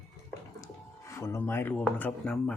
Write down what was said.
ผลไม้รวมนะครับ น้ำหมัก